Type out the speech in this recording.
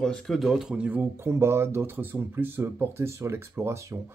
Que d'autres au niveau combat, d'autres sont plus portés sur l'exploration.